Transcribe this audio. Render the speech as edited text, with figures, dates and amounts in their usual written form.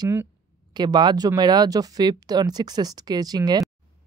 के बाद जो मेरा जो फिफ्थ और सिक्स स्केचिंग है।